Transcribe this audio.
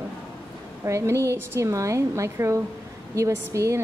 All right, mini HDMI, micro USB, and